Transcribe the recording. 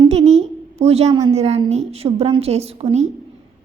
ఇంటిని, పూజా మందిరాన్ని శుభ్రం చేసుకుని.